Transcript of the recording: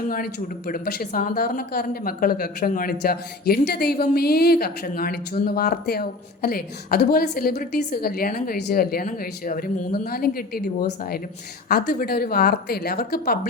കാണിച്ച് ഉടുപ്പിടും. പക്ഷേ സാധാരണക്കാരന്റെ മക്കൾ കക്ഷം കാണിച്ചാൽ എന്റെ ദൈവമേ കക്ഷം കാണിച്ചു എന്ന് വാർത്തയാവും, അല്ലേ? അതുപോലെ സെലിബ്രിറ്റീസ് കല്യാണം കഴിച്ച് അവർ മൂന്നും നാലും കെട്ടി ഡിവോഴ്സ് ആയാലും അതിവിടെ ഒരു വാർത്തയില്ല. അവർക്ക്.